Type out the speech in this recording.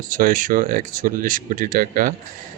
641 কোটি টাকা।